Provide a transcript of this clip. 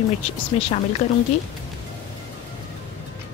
मिर्च इसमें शामिल करूँगी।